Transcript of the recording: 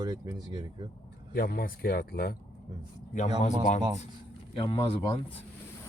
Etmeniz gerekiyor. Yanmaz kağıtla. Yanmaz bant. Yanmaz bant.